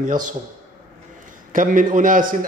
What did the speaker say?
يصم. كم من أناس.